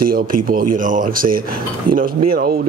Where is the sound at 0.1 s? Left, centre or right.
Right.